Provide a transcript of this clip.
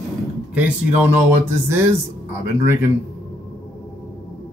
In case you don't know what this is, I've been drinking.